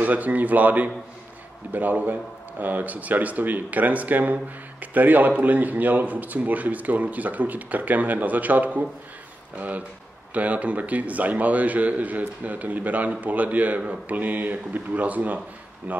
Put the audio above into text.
Prozatímní vlády, liberálové, k socialistovi Kerenskému, který ale podle nich měl vůdcům bolševického hnutí zakroutit krkem hned na začátku. To je na tom taky zajímavé, že ten liberální pohled je plný jakoby důrazu na